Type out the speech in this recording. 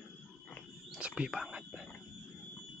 Sepi banget.